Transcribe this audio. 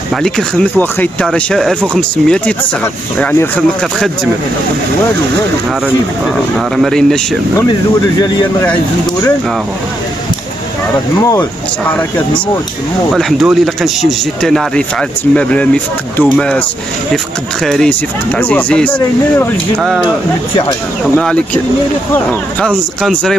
Maɛlik rxedmet waxxa yettara ca 1500 itesɣed. Yeɛni rxedmet qa txeddmed. Walu, walu. Nhar-a mara yenna-c. Umi tedwel ljaliya-nneɣ iɛizzen dewren. Rah temmut. Ṣaḥ. Ḥaraka temmut, temmut. Lḥemdulillah, qa neccin jdid n Arrif ɛad tsemma bnadem ifqed uma-s, ifqed xali-s, ifqed ɛzizi-s. Ma ɛlik. Qa neẓra.